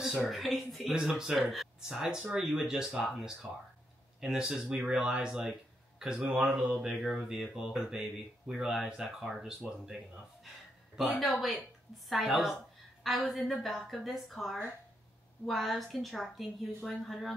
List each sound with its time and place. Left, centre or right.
0.0 s speech: centre